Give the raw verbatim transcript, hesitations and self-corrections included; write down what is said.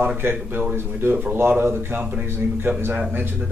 Lot of capabilities, and we do it for a lot of other companies, and even companies I haven't mentioned today.